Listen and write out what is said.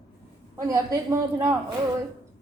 ข้าวเหนียวติดมือพี่น้องเอ้ย